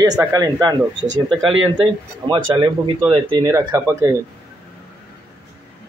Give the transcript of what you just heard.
Está calentando, se siente caliente. Vamos a echarle un poquito de thinner acá para que.